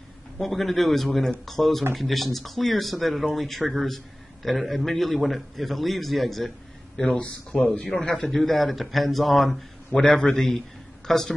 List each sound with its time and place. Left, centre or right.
0.4 s speech: centre
7.2 s speech: centre
10.0 s a man's voice: centre